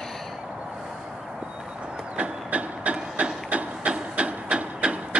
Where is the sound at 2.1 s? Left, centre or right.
Right.